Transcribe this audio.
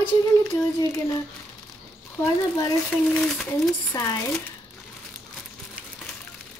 What you're going to do is you're going to pour the Butterfingers inside.